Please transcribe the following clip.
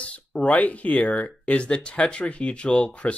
Right here is the tetrahedral